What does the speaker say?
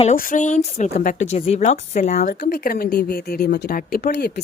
Hello friends, welcome back to Jessy vlogs. എല്ലാവർക്കും വിക്രമിന്റെയും വേദിയുടെയും മറ്റൊരു അടിപൊളി.